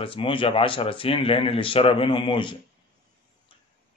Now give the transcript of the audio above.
موجب 10 س لأن الإشارة بينهم موجب.